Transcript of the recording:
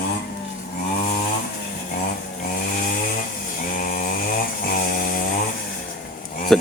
It's a